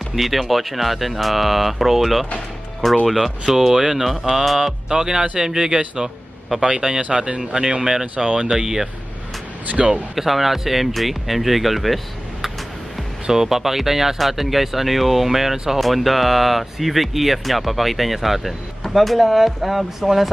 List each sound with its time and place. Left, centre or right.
0.1 s speech: centre
2.8 s speech: centre
3.5 s speech: centre
7.0 s speech: right
7.5 s speech: right
10.1 s speech: centre
13.3 s speech: centre
15.5 s speech: centre
15.8 s speech: centre